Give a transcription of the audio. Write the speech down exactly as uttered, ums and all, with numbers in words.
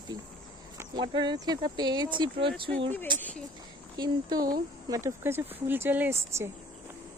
মটরের খেতা পেয়েছি প্রচুর, কিন্তু মটর গাছে ফুল চলে এসছে।